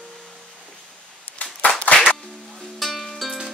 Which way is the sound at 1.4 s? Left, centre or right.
Left.